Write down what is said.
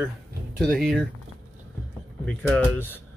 To the heater, because